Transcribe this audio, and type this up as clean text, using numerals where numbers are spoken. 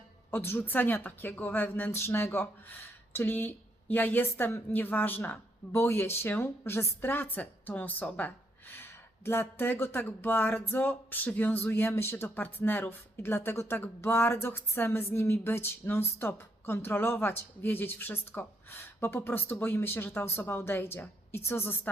Odrzucenia takiego wewnętrznego, czyli ja jestem nieważna, boję się, że stracę tą osobę. Dlatego tak bardzo przywiązujemy się do partnerów i dlatego tak bardzo chcemy z nimi być non-stop, kontrolować, wiedzieć wszystko, bo po prostu boimy się, że ta osoba odejdzie. I co zostanie?